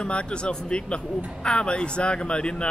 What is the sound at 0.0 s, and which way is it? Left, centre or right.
Speech, left.